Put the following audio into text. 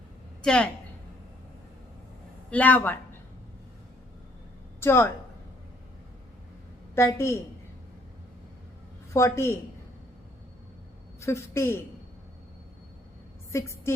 10, 11, 12, 13, 14, 15, 16.